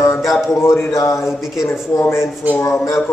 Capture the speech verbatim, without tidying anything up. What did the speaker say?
Uh, got promoted. I became a foreman for uh, Melco.